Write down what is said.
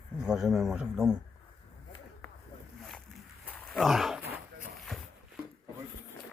Zważymy może w domu.